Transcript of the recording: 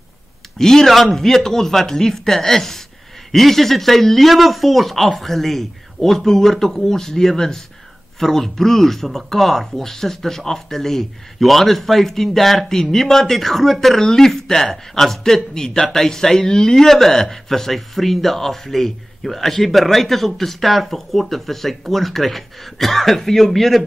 Hieraan weet ons wat liefde is. Jesus het sy lewe vir ons afgelê. Ons behoort ook ons lewens vir ons broers, vir mekaar, vir ons susters af te lê. Johannes 15:13, niemand het groter liefde as dit nie, dat hy sy lewe vir sy vriende aflê. As jy bereid is om te sterf vir God en vir sy koninkryk, vir jou mede.